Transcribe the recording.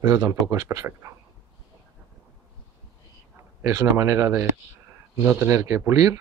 Pero tampoco es perfecto. Es una manera de no tener que pulir.